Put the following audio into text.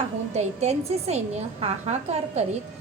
पाहून दैत्यांचे सैन्य हाहाकार करीत.